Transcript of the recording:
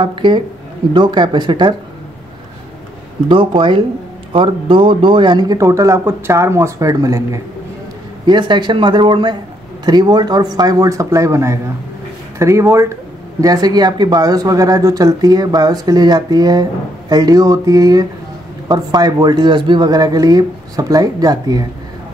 आपके दो कैपेसिटर, दो कॉइल और दो दो यानी कि टोटल आपको 4 मॉसफेट मिलेंगे। ये सेक्शन मदरबोर्ड में 3 वोल्ट और 5 वोल्ट सप्लाई बनाएगा। 3 वोल्ट जैसे कि आपकी बायोस वगैरह जो चलती है बायोस के लिए जाती है, LDO होती है ये, और 5 वोल्ट USB वगैरह के लिए सप्लाई जाती है।